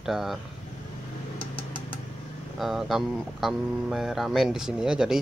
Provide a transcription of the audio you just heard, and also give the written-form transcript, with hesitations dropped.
Ada kameramen di sini ya. Jadi